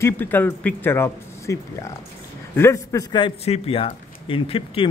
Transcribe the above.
Typical picture of sepia. Let's prescribe sepia in 50.